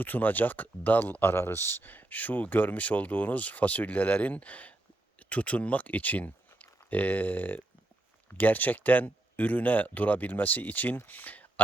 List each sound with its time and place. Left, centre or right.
0.0 s speech: left